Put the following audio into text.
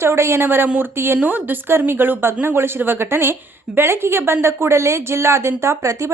ಚೌಡಯ್ಯನವರ ಮೂರ್ತಿಯನ್ನು ದುಷ್ಕರ್ಮಿಗಳು ಭಗ್ನಗೊಳಿಸಿರುವ ಘಟನೆ ಬೆಳಕಿಗೆ ಬಂದ ಕೂಡಲೇ ಜಿಲ್ಲಾದ್ಯಂತ ಪ್ರತಿಭಟನೆ.